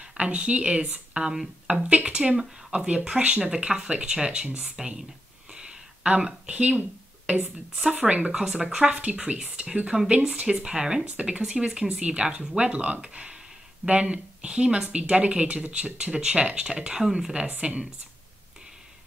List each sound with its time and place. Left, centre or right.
0.0 s speech: right
5.5 s a sound: right
7.9 s speech: right